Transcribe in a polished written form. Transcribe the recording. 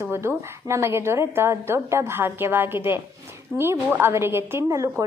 ನಮಗೆ ದೊರೆತ ದೊಡ್ಡ ಭಾಗ್ಯವಾಗಿದೆ. ನೀವು ಅವರಿಗೆ ತಿನ್ನಲು.